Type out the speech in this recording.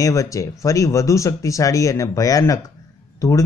મે વચ્ચે ફરી વધુ શક્તિશાળી અને ભયાનક ધૂળ.